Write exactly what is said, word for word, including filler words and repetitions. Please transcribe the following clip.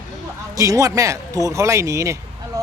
กี่งวดแม่ถูกเขาไล่หนีเนี่ย